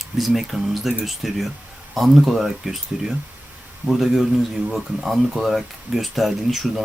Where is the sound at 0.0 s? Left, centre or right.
Centre.